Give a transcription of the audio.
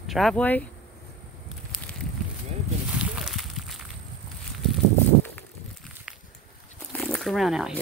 Driveway. Look around out here.